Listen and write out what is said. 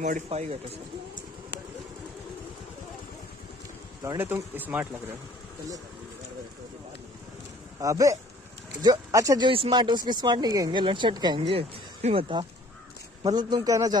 Modify कर रहे हो लौंडे, तुम स्मार्ट लग रहे हो। अबे जो अच्छा जो स्मार्ट उसको स्मार्ट नहीं कहेंगे, लटचट कहेंगे। फिर बता, मतलब तुम कहना चाहते।